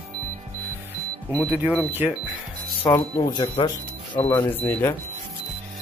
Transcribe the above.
Umut ediyorum ki sağlıklı olacaklar Allah'ın izniyle.